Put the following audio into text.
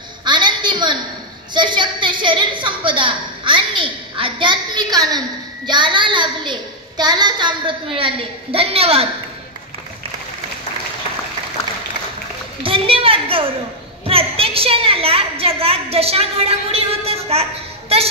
आनंदी मन, सशक्त शरीर संपदा आणि आध्यात्मिक आनंद ज्याला लाभले त्यालाच अमृत मिळाले. धन्यवाद. धन्यवाद गौरव. प्रत्येक क्षणाला जगात जशा घडामोडी होत असतात.